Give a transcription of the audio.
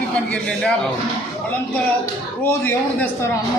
పనికి వెళ్ళే లేబర్ వాళ్ళంతా రోజు ఎవరు తెస్తారో అన్నం.